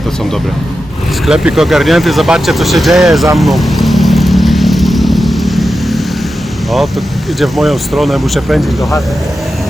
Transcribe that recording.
To są dobre. Sklepik ogarnięty, zobaczcie, co się dzieje za mną. O, to idzie w moją stronę, muszę pędzić do chaty.